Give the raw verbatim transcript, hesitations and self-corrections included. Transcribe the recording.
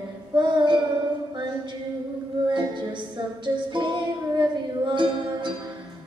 Whoa, why don't you let yourself just be wherever you are?